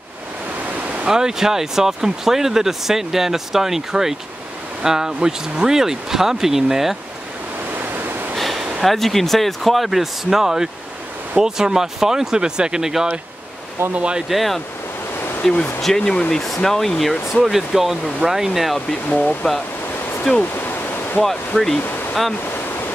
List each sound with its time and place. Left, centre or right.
1.0 s speech: centre
8.4 s a sound: centre
8.8 s speech: centre; by 14.2 s right
14.3 s speech: centre
19.0 s speech: left
20.5 s waterfall: left